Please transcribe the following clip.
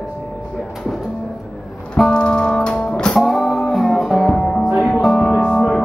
So you want something a bit smoother?